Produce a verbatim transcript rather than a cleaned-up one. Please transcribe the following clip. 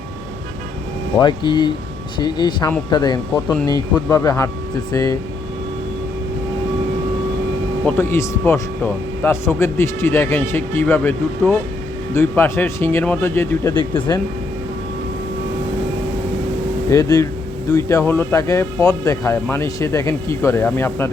হয় কি, সে এই শামুকটা দেখেন কত নিখুঁতভাবে হাঁটতেছে, কত স্পষ্ট। তার চোখের দৃষ্টি দেখেন সে কিভাবে দুটো দুই পাশের শিঙের মতো যে দুইটা দেখতেছেন, এ দুইটা হলো তাকে পথ দেখায়। মানে সে দেখেন কি করে, আমি আপনাদের।